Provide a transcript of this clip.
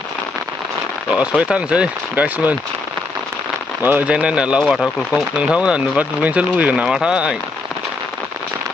सहैथारनोसै गाइसमोन। मोजाङै नायना ला वाटारफलखौ, नोंथांमोना नुबा दुगैनोसो लुगैगोन नामाथाय।